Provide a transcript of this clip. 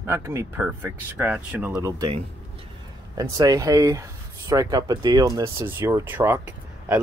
Not gonna be perfect, scratching a little ding. And say, hey, strike up a deal and this is your truck. At